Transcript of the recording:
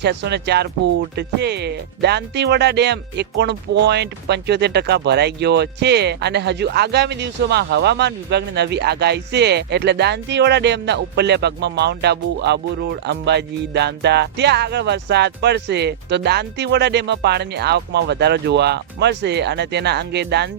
604 ફૂટ છે. દાંતીવાડા ડેમ 91.75% ભરાઈ ગયો છે અને હજુ આગામી દિવસોમાં હવામાન વિભાગની નવી આગાહી છે, એટલે દાંતીવાડા ડેમના ઉપરલા ભાગમાં માઉન્ટ આબુ, આબુ રોડ, અંબાજી, દાંતા ત્યાં આગળ વરસાદ પડશે તો દાંતીવાડા ડેમમાં પાણીની આવકમાં વધારો જોવા મળશે અને તેના અંગે.